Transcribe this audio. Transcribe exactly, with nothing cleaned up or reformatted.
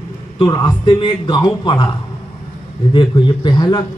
तो रास्ते में एक गांव पड़ा, ये देखो ये पहला।